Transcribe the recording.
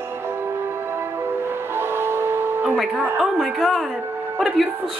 Oh my god, oh my god. What a beautiful